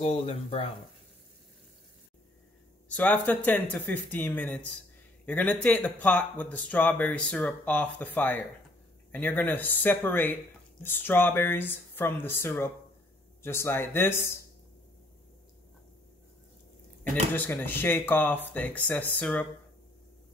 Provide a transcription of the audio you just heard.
Golden brown. So after 10 to 15 minutes, you're going to take the pot with the strawberry syrup off the fire, and you're going to separate the strawberries from the syrup just like this. And you're just going to shake off the excess syrup.